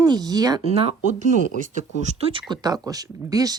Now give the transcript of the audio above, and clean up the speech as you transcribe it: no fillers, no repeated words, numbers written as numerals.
Є на одну ось таку штучку також більш.